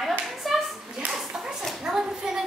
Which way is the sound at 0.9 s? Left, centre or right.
Centre.